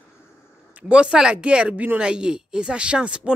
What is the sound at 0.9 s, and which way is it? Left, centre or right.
Speech, centre.